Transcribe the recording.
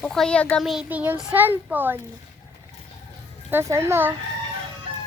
O kaya gamitin yung cellphone. Tapos ano,